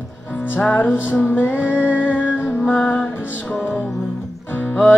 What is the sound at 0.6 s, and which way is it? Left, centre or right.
Music, left.